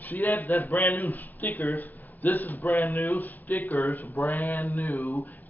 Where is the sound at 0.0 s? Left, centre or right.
Left.